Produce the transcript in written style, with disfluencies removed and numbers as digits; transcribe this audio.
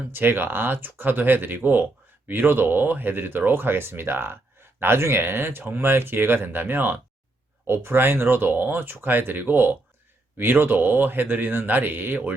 제가 축하도 해드리고 위로도 해드리도록 하겠습니다. 나중에 정말 기회가 된다면 오프라인으로도 축하해드리고 위로도 해드리는 날이 올